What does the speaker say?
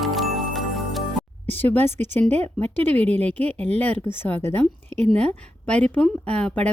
ശുഭാസ് കിച്ചന്റെ മറ്റൊരു വീഡിയോയിലേക്ക് എല്ലാവർക്കും സ്വാഗതം. ഇന്ന് പരിപ്പും.